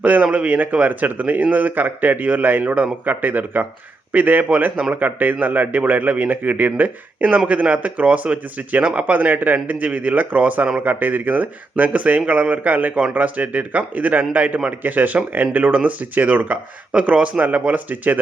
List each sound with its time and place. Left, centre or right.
0.0 s a man's voice: right